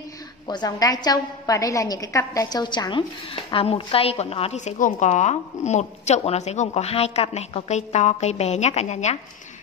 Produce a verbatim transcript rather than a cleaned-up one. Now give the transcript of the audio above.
Của dòng đai châu, và đây là những cái cặp đai châu trắng. À, một cây của nó thì sẽ gồm có, một chậu của nó sẽ gồm có hai cặp này, có cây to cây bé nhá cả nhà nhá.